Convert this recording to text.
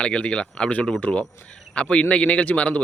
நாளைக்கு எழுதிக்கலாம் அப்படின்னு சொல்லிட்டு விட்டுருவோம். அப்போ இன்றைக்கி நிகழ்ச்சி மறந்து.